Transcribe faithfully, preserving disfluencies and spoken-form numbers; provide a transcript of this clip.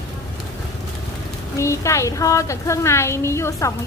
มีไก่ทอดกับเครื่องในมีอยู่สอง